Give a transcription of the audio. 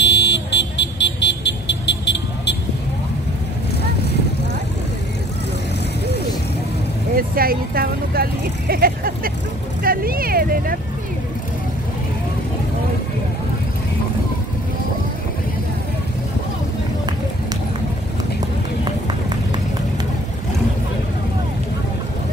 Esse aí tava no galinheiro, galinheiro, né, filho?